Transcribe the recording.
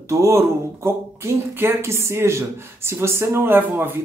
Cantor, quem quer que seja, se você não leva uma vida